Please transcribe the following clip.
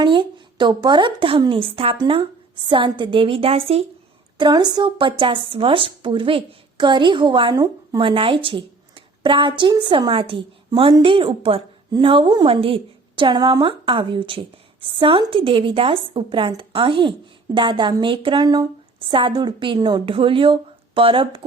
જાણીએ તો પરબધામની સ્થાપના સંત દેવીદાસે 350 વર્ષ પૂર્વે કરી હોવાનું મનાય છે. પ્રાચીન સમાધિ મંદિર ઉપર નવું મંદિર ચણવામાં આવ્યું છે. સંત દેવીદાસ ઉપરાંત અહીં દાદા મેકરણનો, સાદુળ પીરનો ઢોલિયો, પરબ.